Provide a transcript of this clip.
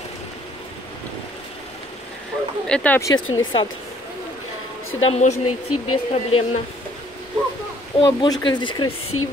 Это общественный сад. Сюда можно идти беспроблемно. О, боже, как здесь красиво.